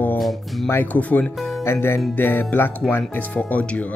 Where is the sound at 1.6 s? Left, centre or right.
Left.